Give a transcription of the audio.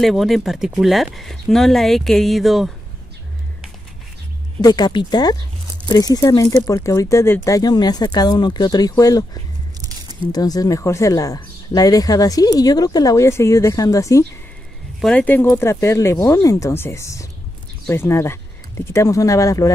Lebón en particular no la he querido decapitar, precisamente porque ahorita del tallo me ha sacado uno que otro hijuelo. Entonces mejor se la he dejado así y yo creo que la voy a seguir dejando así. Por ahí tengo otra Perlebón, entonces pues nada, le quitamos una vara floral.